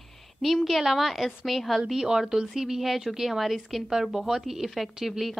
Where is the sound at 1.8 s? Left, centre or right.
Centre.